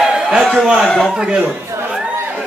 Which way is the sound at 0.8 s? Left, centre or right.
Centre.